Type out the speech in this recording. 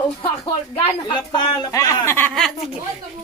Gana. Ilapta, lapta.